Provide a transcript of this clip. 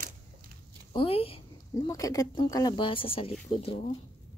Uy, lumaki agad tong kalabasa sa likod, oh.